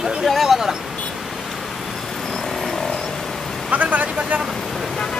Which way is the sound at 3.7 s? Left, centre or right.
Right.